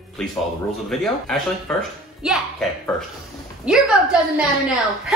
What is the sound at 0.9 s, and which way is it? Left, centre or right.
Speech, centre.